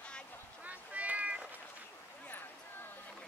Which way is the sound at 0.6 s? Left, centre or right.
Right.